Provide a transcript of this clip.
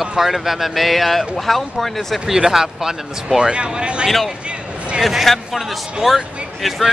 A part of MMA, how important is it for you to have fun in the sport? You know, if having fun in the sport is very